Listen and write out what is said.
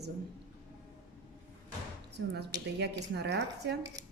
Це у нас буде якісна реакція.